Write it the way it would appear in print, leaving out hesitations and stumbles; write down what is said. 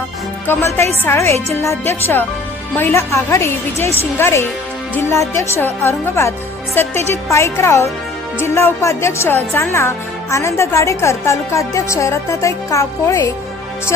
कमलताई साळवे जिल्हाध्यक्ष महिला आघाडी, विजय शिंगारे जिल्हाध्यक्ष औरंगाबाद, सत्यजित पाईकराव जिल्हा उपाध्यक्ष जालना, आनंद गाडेकर तालुका अध्यक्ष, रत्नाताई काकोळे.